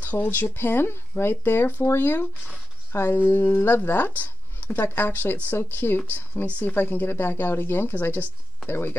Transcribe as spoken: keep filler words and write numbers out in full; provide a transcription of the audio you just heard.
Holds your pen right there for you. I love that. In fact, actually, it's so cute. Let me see if I can get it back out again, because I just, there we go.